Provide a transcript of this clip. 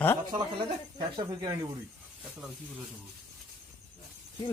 হ্যাঁ? ফ্যাপসা ফেলে দে, ফ্যাপসা ফের কেন নিবি? ফ্যাপসা কি করে নেবো?